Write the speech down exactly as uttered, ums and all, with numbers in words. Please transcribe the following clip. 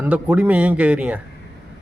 அந்த கொடுமையை ஏன் கேட்குறீங்க?